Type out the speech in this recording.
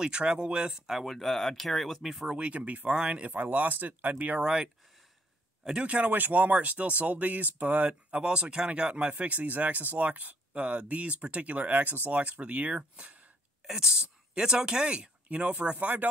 Travel with. I'd carry it with me for a week and be fine. If I lost it, I'd be all right. I do kind of wish Walmart still sold these, but I've also kind of gotten my fix these Axis locks, these particular Axis locks for the year. It's okay. You know, for a $5